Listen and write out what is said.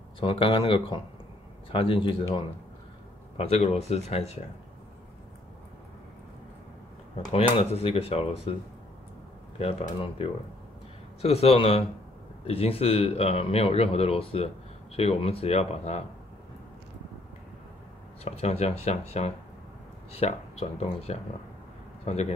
从刚刚那个孔插进去之后呢，把这个螺丝拆起来。同样的，这是一个小螺丝，不要把它弄丢了。这个时候呢，已经是没有任何的螺丝了，所以我们只要把它这样向下转动一下啊，这样就可以。